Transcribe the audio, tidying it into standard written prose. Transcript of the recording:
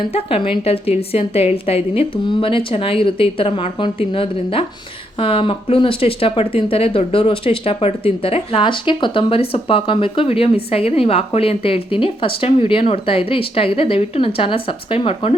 ಅಂತ ಕಮೆಂಟಲ್ಲಿ ತಿಳಿಸಿ ಅಂತ ಹೇಳ್ತಾ ಇದ್ದೀನಿ. ತುಂಬಾ ಚೆನ್ನಾಗಿರುತ್ತೆ ಈ ಥರ ಮಾಡ್ಕೊಂಡು ತಿನ್ನೋದ್ರಿಂದ. ಮಕ್ಕಳು ಅಷ್ಟೇ ಇಷ್ಟಪಟ್ಟು ತಿಂತಾರೆ, ದೊಡ್ಡವರು ಅಷ್ಟೇ ಇಷ್ಟಪಟ್ಟು ತಿಂತಾರೆ. ಲಾಸ್ಟ್ಗೆ ಕೊತ್ತಂಬರಿ ಸೊಪ್ಪು ಹಾಕೊಬೇಕು. ವಿಡಿಯೋ ಮಿಸ್ ಆಗಿದೆ, ನೀವು ಹಾಕೊಳ್ಳಿ ಅಂತ ಹೇಳ್ತೀನಿ. First time video ನೋಡ್ತಾ ಇದ್ರೆ, ಇಷ್ಟ ಆಗಿದೆ, ದಯವಿಟ್ಟು ನನ್ನ ಚಾನಲ್ ಸಬ್ಸ್ಕ್ರೈಬ್ ಮಾಡ್ಕೊಂಡು.